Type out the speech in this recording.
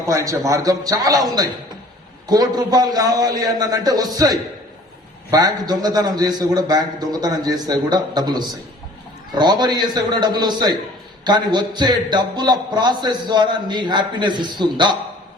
సంపాదించే మార్గం చాలా ఉన్నాయి. కోటి రూపాయలు కావాలి అన్నంటే వస్తాయి. బ్యాంక్ దొంగతనం చేస్తే కూడా డబ్బులు వస్తాయి. రాబరీ చేస్తే కూడా డబ్బులు వస్తాయి. కానీ వచ్చే డబ్బుల ప్రాసెస్ ద్వారా నీ హ్యాపీనెస్ ఇస్తుందా?